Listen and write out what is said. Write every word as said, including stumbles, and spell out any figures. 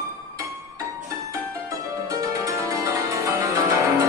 (no speech)